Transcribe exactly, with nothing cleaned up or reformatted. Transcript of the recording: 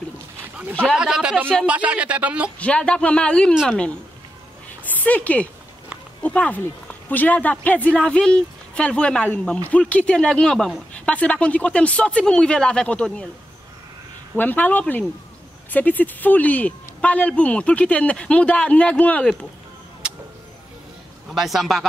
Géralda empêche m. Pas changer tête non. Géralda prend mari m nan même. Si que ou pas vle pour Géralda perdre la ville, fait le voyer mari m pour quitter nèg mwen ban moi. Parce que par contre qui côté me sorti pour m'river là avec Otoniel. Ouais, m'pa l'oplim. C'est petite folie. Parler pour moi pour quitter mouda nèg mwen en repos. Bay ça m'pa.